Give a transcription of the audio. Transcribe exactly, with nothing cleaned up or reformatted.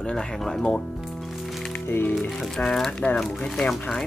Đây là hàng loại một. Thì thực ra đây là một cái tem Thái.